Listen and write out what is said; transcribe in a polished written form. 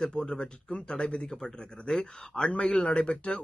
போன்றவற்றிற்கும் தடை விதிக்கப்பட்டிருக்கிறது. அண்மையில் நடைபெற்ற